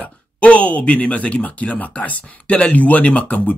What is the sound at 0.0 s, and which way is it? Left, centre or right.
Speech, left.